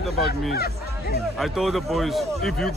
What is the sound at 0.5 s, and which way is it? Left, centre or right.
Speech, left.